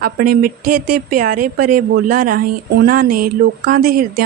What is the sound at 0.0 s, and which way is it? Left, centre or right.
Speech, right.